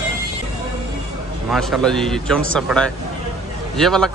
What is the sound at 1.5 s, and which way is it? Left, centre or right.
Speech, centre.